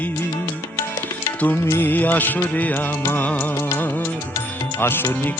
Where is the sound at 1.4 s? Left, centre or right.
Left.